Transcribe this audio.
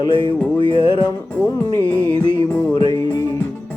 உயரம் உம் நீதிமுறை.